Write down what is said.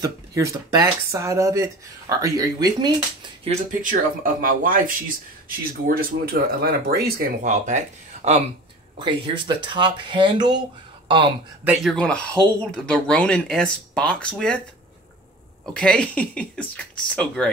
Here's the back side of it. Are you with me? Here's a picture of my wife. She's gorgeous. We went to an Atlanta Braves game a while back. Okay, here's the top handle that you're going to hold the Ronin S box with. Okay? It's so great.